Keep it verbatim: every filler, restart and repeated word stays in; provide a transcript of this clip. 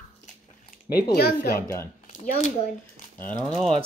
Maple Leaf Young Gun. Young Gun. Young Gun. I don't know. That's